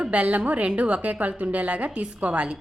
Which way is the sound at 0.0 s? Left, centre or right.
Right.